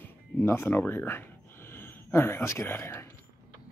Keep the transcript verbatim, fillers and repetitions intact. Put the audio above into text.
Nothing over here. All right, let's get out of here.